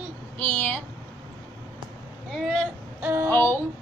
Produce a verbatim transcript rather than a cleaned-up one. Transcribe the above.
N O.